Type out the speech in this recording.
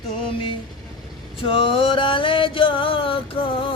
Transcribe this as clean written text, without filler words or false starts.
তুমি ছড়ালে যখন।